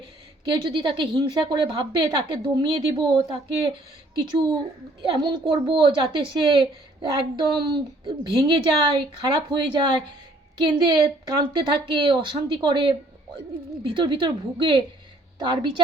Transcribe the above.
কেউ যদি তাকে হিংসা করে ভাববে তাকে দমিয়ে দিব, তাকে কিছু এমন করব যাতে সে একদম ভেঙে যায়, খারাপ হয়ে যায়, কেঁদে কাঁদতে থাকে, অশান্তি করে, ভিতর ভিতর ভুগে, তার বিচার।